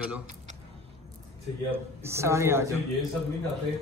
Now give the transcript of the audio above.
चलो सारे आ जाओ। ये सब नहीं खाते।